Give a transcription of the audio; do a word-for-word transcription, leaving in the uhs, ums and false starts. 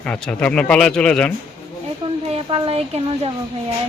আচ্ছা, তো আপনার পালায় চলে যান। এখন ভাইয়া পাল্লায় কেন যাব ভাইয়া?